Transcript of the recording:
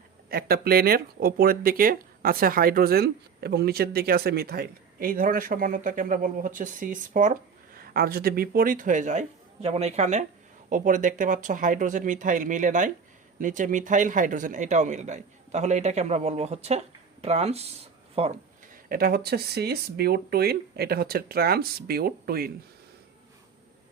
একটা প্লেনের ওপরের দিকে আছে হাইড্রোজেন এবং নিচের দিকে আছে মিথাইল, এই ধরনের সমানতাকে আমরা বলবো হচ্ছে সিস ফর্ম। আর যদি বিপরীত হয়ে যায়, যেমন এখানে ওপরে দেখতে পাচ্ছ হাইড্রোজেন মিথাইল মিলে নাই, নিচে মিথাইল হাইড্রোজেন এটাও মিলে নাই, তাহলে এটাকে আমরা বলবো হচ্ছে ট্রান্স ফর্ম। এটা হচ্ছে সিস বিউট টুইন, এটা হচ্ছে ট্রান্স বিউট টুইন।